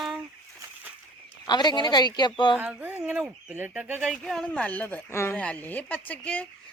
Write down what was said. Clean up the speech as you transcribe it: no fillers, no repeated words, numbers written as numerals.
അവരെങ്ങനെ കഴിക്കും അപ്പൊ? അത് ഇങ്ങനെ ഉപ്പിലിട്ടൊക്കെ കഴിക്കുകയാണ് നല്ലത്. അല്ലെങ്കിൽ പച്ചക്ക്.